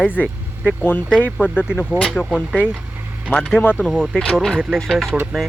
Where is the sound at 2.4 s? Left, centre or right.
Centre.